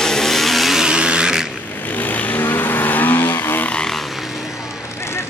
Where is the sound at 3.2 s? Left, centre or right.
Left.